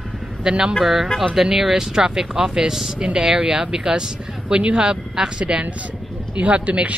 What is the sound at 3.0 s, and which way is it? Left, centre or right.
Speech, right.